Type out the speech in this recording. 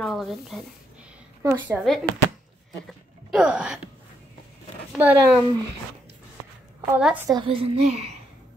All of it, but most of it. Ugh. But, all that stuff is in there.